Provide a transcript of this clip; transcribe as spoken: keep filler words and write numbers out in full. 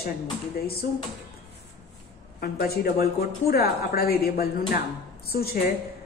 મૂકી દઈશું અને પછી ડબલ કોટ પૂરા. આપણા વેરિયેબલનું નામ શું છે?